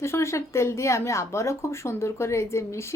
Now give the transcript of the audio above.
তো সরিষার তেল দিয়ে আমি আবারও খুব সুন্দর করে এই যে মিশিয়ে।